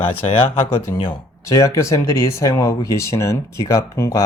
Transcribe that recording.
맞아야 하거든요. 저희 학교 쌤들이 사용하고 계시는 기가폰과